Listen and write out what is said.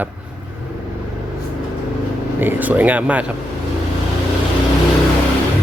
นี่สวยงามมากครับ